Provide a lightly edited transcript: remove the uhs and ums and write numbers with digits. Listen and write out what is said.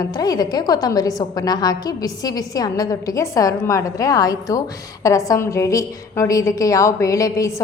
ನಂತರ ಇದಕ್ಕೆ ಕೊತ್ತಂಬರಿ ಸೊಪ್ಪನ್ನು ಹಾಕಿ ಬಿಸಿ ಬಿಸಿ ಅನ್ನದೊಟ್ಟಿಗೆ ಸರ್ವ್ ಮಾಡಿದ್ರೆ ಆಯಿತು, ರಸಮ್ ರೆಡಿ. ನೋಡಿ, ಇದಕ್ಕೆ ಯಾವ ಬೇಳೆ ಬೇಯಿಸೋ.